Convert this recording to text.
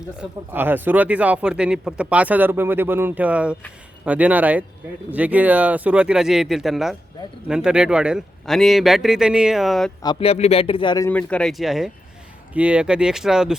सुरुवातीचा ऑफर त्यांनी फक्त 5000 रुपयेमध्ये बनवून देणार आहेत, जे की सुरुवातीला जे येतील त्यांना, नंतर रेट वाढेल. आणि बॅटरी त्यांनी आपली आपली बॅटरीची अरेंजमेंट करायची आहे की एखादी एक्स्ट्रा.